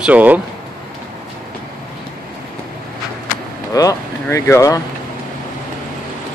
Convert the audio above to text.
Old. Well, here we go.